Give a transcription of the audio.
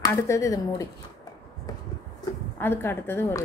அடுத்தது இது மூடி, அதுக்கு அடுத்தது ஒரு.